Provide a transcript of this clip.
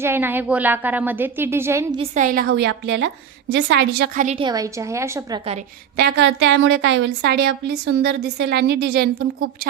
Design आहे गोल आकारामध्ये, ती design दिसायला हवी आपल्याला, जे साडीच्या खाली ठेवायची आहे अशा प्रकारे. त्यामुळे काय होईल, साडी आपली सुंदर दिसेल आणि डिझाईन पण खूप छान.